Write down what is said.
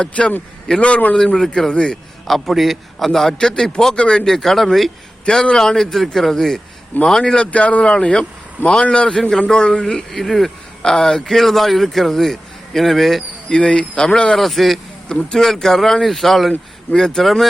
அச்சம் எல்லோர் மனதிலும் இருக்கிறது. அப்படி அந்த அச்சத்தை போக்க வேண்டிய கடமை தேர்தல் ஆணையத்திற்கிறது. மாநில தேர்தல் ஆணையம் மாநில அரசின் கண்ட்ரோலில் கீழே தான் இருக்கிறது. எனவே இதை தமிழக அரசு முத்துவேல் கருணாநிதி ஸ்டாலின் மிக திறமை.